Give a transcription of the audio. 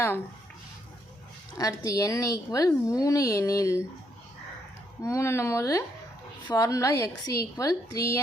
அடுத்து n equal 3 எனில், மூணுன்னும் போது formula X equal three.